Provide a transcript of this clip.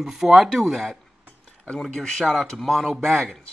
Before I do that, I just want to give a shout out to Mono Baggins.